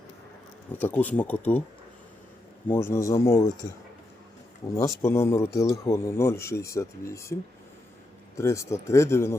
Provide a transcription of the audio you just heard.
Отаку смакоту можна замовити у нас по номеру телефону 068 303.